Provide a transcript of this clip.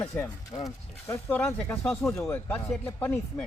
છે એમ. રણ છે. કચ્છ તો રણ છે. કચ્છમાં શું જોવું? કચ્છ એટલે પનિશમેન્ટ.